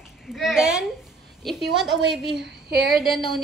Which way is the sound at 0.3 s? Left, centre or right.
Centre.